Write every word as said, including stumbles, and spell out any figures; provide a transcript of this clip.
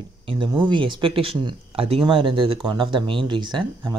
இந்த movie expectation அதிகமாக இருந்ததுக்கு one of the main reason நம்ம.